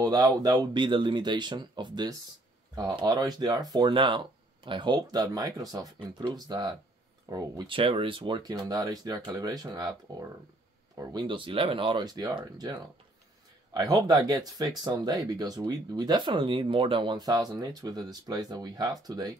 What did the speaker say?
That would be the limitation of this AutoHDR for now. I hope that Microsoft improves that, or whichever is working on that HDR calibration app, or Windows 11 AutoHDR in general. I hope that gets fixed someday, because we definitely need more than 1000 nits with the displays that we have today.